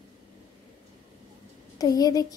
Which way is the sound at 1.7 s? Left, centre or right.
Centre.